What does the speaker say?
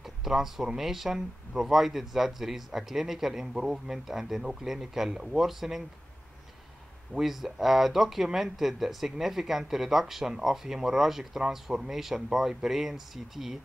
transformation, provided that there is a clinical improvement and no clinical worsening, with a documented significant reduction of hemorrhagic transformation by brain CT.